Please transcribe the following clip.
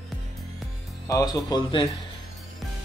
आओ इसको खोलते हैं।